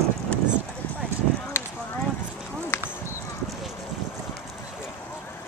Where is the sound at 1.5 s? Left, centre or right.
Left.